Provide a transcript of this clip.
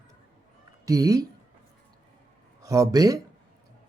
টি হবে।